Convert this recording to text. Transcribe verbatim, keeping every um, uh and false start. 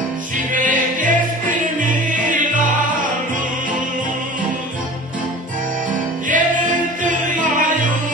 Și veghez prin mila Lui. El întâi m-a